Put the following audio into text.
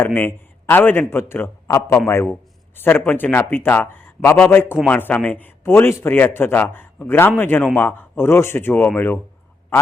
ને આવેદનપત્ર આપવામાં આવ્યું. સરપંચના પિતા બાબાભાઈ ખુમાણ સામે પોલીસ ફરિયાદ થતાં ગ્રામ્યજનોમાં રોષ જોવા મળ્યો.